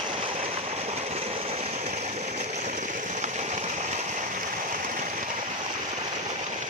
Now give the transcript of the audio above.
(no speech)